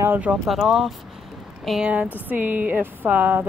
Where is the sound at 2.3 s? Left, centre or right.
Right.